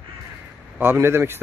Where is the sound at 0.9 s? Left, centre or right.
Right.